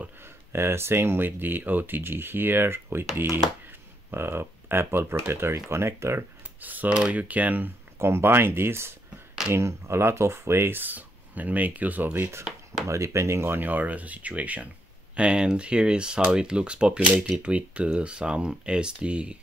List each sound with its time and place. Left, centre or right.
0.2 s speech: right
4.1 s speech: right
6.6 s speech: right
8.0 s speech: right
12.8 s speech: right; by 19.3 s centre